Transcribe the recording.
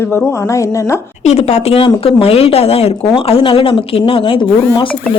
வரும். ஆனால் என்னென்னா இது பார்த்தீங்கன்னா நமக்கு மைல்டாக தான் இருக்கும். அதனால நமக்கு என்ன ஆகும், இது ஒரு மாதத்துல.